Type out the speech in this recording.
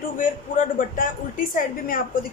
To where पूरा दुपट्टा है। उल्टी साइड भी मैं आपको।